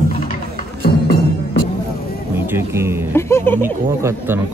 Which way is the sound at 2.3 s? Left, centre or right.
Centre.